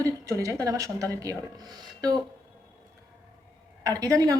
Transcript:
যদি চলে যাই তাহলে আমার সন্তানের কী হবে? তো আর ইদানিং।